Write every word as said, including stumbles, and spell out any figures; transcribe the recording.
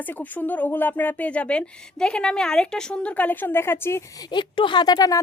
আছে খুব সুন্দর, ওগুলো আপনারা পেয়ে যাবেন। দেখেন, আমি আরেকটা সুন্দর কালেকশন দেখাচ্ছি, একটু হাতাটা না।